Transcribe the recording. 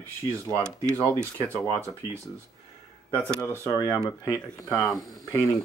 She's a lot of these. All these kits are lots of pieces. That's another Sorayama painting